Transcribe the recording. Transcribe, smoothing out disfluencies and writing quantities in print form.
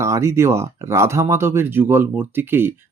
তাঁরই দেওয়া রাধা মাধবের যুগল মূর্তিকেই।